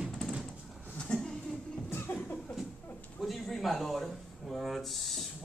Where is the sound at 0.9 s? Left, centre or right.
Centre.